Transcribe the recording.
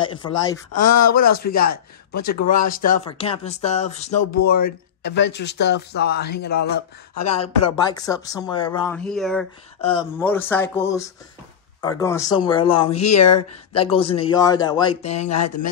And for life. What else we got? Bunch of garage stuff, our camping stuff, snowboard, adventure stuff. So I hang it all up. I gotta put our bikes up somewhere around here. Motorcycles are going somewhere along here. That goes in the yard, that white thing. I had to